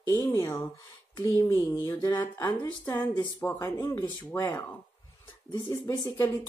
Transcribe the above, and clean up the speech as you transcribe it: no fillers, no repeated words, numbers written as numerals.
email claiming you do not understand the spoken English well. This is basically